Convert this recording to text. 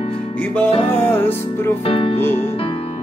y más profundo.